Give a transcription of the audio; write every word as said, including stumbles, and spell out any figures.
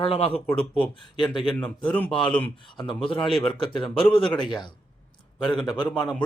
தாராளமாக கொடுப்போம் என்ற எண்ணம் பெரும்பாலும் அந்த முதலாளி வர்க்கத்திடம் வருவது கிடையாது. வருகின்ற வருமானம்.